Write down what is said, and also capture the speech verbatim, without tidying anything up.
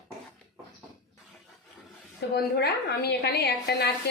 তো বন্ধুরা, আমি এখানে একটা নারকেল।